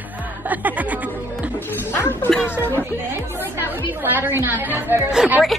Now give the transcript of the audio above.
Bye, Felicia. I feel like that would be flattering on.